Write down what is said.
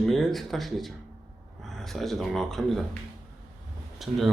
및 세탁실이죠. 사이즈 넉넉합니다. 천장.